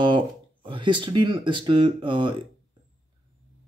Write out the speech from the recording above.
Histidine is still